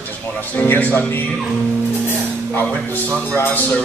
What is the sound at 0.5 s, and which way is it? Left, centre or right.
Speech, left.